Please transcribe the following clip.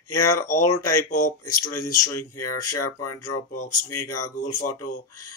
Here all type of storage is showing here: SharePoint, Dropbox, Mega, Google Photo.